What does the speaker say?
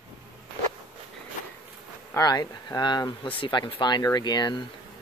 All right, let's see if I can find her again.